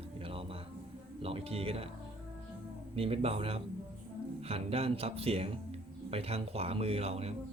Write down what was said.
เดี๋ยวเรามา ลองอีกทีก็ได้ นี่เม็ดเบานะครับ หันด้านซับเสียงไปทางขวามือเรานะครับ